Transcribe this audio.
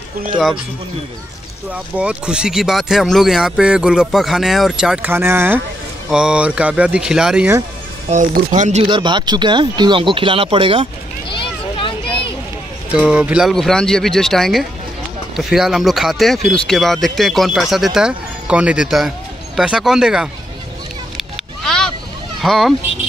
तो आप बहुत खुशी की बात है, हम लोग यहाँ पे गोलगप्पा खाने आए हैं और चाट खाने आए हैं और काव्या दी खिला रही हैं और गुरफान जी उधर भाग चुके हैं क्योंकि हमको खिलाना पड़ेगा। तो फिलहाल गुफरान जी अभी जस्ट आएंगे, तो फिलहाल हम लोग खाते हैं, फिर उसके बाद देखते हैं कौन पैसा देता है कौन नहीं देता है। पैसा कौन देगा? आप। हम।